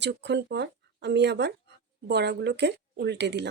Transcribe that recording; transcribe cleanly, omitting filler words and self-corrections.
কিছুক্ষণ পর আমি আবার বড়াগুলোকে উল্টে দিলাম।